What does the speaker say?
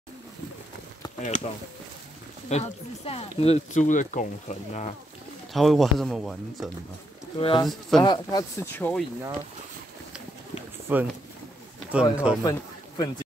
还有洞，那是猪的拱痕啊。它会挖这么完整吗？对啊，它吃蚯蚓啊。粪坑。粪。